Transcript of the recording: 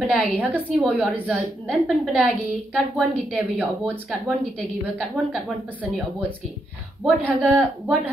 Pynbna ki ha ka sngi wow yoh result, ym em pynbna ki katwon kitæ wa yoh votes, katwon kitæ kiwa, katwon katwon percent yoh votes ki. Wat ha